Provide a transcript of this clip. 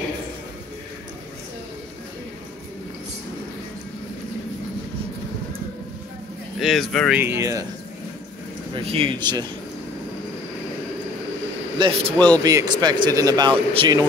It is very, very huge. Lift will be expected in about June or